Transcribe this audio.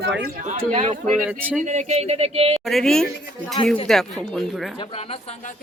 বাড়ি প্রচুর লোক রয়েছে। ঘরেরই ভিউ দেখো বন্ধুরা।